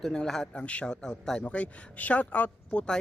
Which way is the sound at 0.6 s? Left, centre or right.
Left.